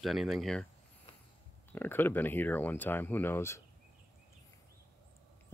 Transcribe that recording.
Anything here. There could have been a heater at one time. Who knows?